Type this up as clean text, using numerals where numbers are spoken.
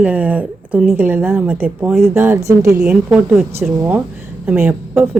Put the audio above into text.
துணிகளை தான் நம்ம தைப்போம். இதுதான் அர்ஜென்ட் இல்லையேன்னு போட்டு வச்சுருவோம். நம்ம எப்போ.